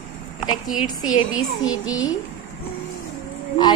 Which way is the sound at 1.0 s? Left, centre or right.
Left.